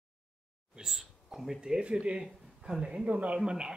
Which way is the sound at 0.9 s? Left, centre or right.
Centre.